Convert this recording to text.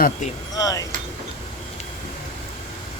Natin. Ay.